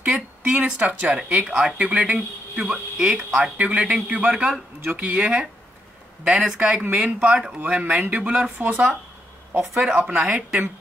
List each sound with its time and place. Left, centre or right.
0.0 s a sound: centre
0.6 s speech: right
1.1 s speech: centre
1.8 s speech: right
2.7 s speech: centre
6.8 s speech: right
9.8 s speech: centre
10.1 s speech: centre